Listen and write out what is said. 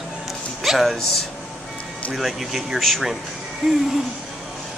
Because we let you get your shrimp.